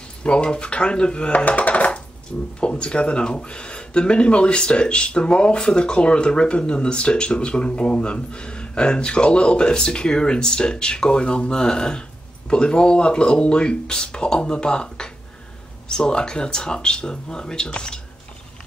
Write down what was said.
Well, I've kind of put them together now. They're minimally stitched. They're more for the colour of the ribbon than the stitch that was going to go on them. And it's got a little bit of securing stitch going on there, but they've all had little loops put on the back so that I can attach them. Let me just...